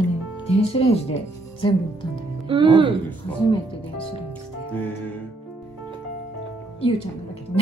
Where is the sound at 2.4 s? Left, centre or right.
Centre.